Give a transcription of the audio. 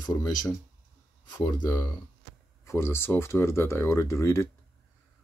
Information for the software that I already read it.